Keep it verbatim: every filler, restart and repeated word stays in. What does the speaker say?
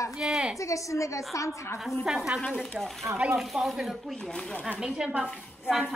耶。这个是那个山茶菇，山茶菇的时候，还有包这个桂圆肉。啊，明天包山茶。